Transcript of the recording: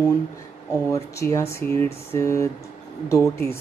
और chia seeds 2 teaspoon.